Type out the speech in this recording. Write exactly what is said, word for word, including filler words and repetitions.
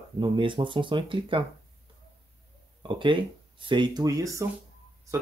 No mesma função e clicar. Ok? Feito isso, só